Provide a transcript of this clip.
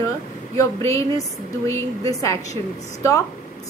Your brain is doing this action. Stop.